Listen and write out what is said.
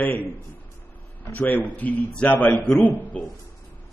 Cioè utilizzava il gruppo.